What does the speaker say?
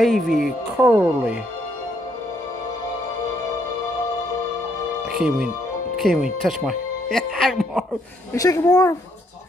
Wavy, curly. I can't even touch my arm. You shake your arm.